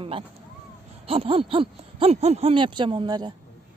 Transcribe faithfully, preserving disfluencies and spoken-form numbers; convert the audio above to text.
Ben. Ham ham ham ham ham ham yapacağım onları.